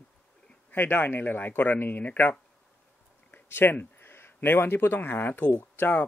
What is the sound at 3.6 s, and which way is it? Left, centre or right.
A man's voice, left.